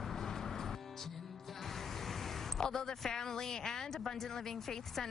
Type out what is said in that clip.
Although the family and Abundant Living Faith Center